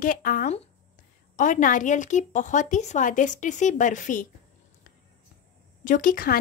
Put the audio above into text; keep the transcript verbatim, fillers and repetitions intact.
आम और नारियल की बहुत ही स्वादिष्ट सी बर्फ़ी, जो कि खाने।